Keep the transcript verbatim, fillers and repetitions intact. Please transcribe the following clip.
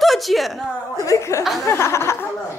Tia? Não, Tô brincando.